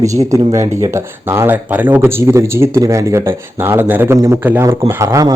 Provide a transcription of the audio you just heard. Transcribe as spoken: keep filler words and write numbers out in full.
വിജയത്തിനും വേണ്ടിയിട്ട്, നാളെ പരലോക ജീവിത വിജയത്തിന് വേണ്ടിയിട്ട്, നാളെ നരകം നമുക്കെല്ലാവർക്കും ഹറാമാ.